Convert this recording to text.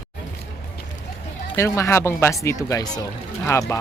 Merong mahabang bus dito, guys, oh. Haba.